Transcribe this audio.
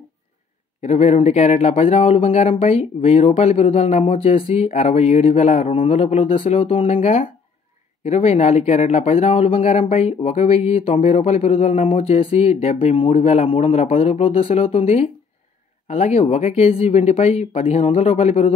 22 క్యారెట్ల 10 గ్రాముల బంగారంపై 1000 రూపాయల పెరుగుదల నమోదు చేసి 67,200 రూపాయల దశలు అవుతూ ఉండగా, 24 క్యారెట్ల 10 గ్రాముల బంగారంపై 1090 రూపాయల పెరుగుదల నమోదు చేసి 73,310 రూపాయల దశలు అవుతుంది. అలాగే 1 కేజీ వెండిపై 1500 రూపాయల పెరుగుదల.